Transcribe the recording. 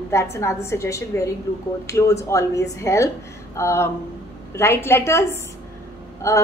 That's another suggestion. Wearing blue clothes always help. Write letters.